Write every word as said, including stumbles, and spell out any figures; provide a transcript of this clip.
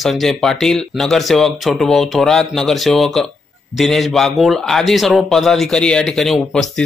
संजय पाटील, नगरसेवक छोटूभाऊ थोरात, नगरसेवक दिनेश बागुल आदी सर्व पदाधिकारी या ठिकाणी उपस्थित.